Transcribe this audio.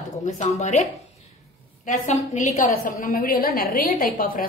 பார்த்துக்கோங்க. சாம்பார், ரசம், நெல்லிக்காய் ரசம். நம்ம வீடியோல நிறைய டைப் ஆஃப்